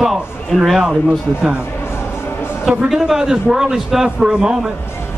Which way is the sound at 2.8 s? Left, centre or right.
Centre.